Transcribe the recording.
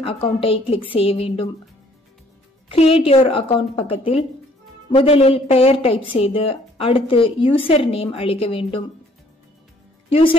அக்கவுண்டை click செய்ய வேண்டும். Create your account பக்கத்தில் முதலில் பெயர் டைப் செய்து அடுத்து யூசர் நேம் அளிக்க வேண்டும். யூசர்